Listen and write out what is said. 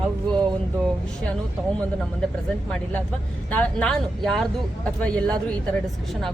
ಒಂದು ವಿಷಯನೂ ತೊಗೊಂಬಂದು ನಮ್ಮ ಮುಂದೆ ಪ್ರೆಸೆಂಟ್ ಮಾಡಿಲ್ಲ. ಅಥವಾ ನಾನು ಯಾರ್ದು ಅಥವಾ ಎಲ್ಲಾದರೂ ಈ ಥರ ಡಿಸ್ಕಷನ್.